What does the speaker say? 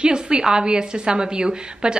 Obviously obvious to some of you, but to